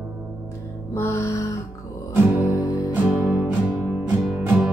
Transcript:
My core.